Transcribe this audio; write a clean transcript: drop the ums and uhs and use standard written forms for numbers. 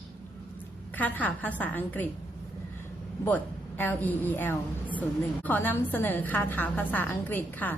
คาถาภาษาอังกฤษ บท LEEL 01 ขอนำเสนอคาถาภาษาอังกฤษค่ะ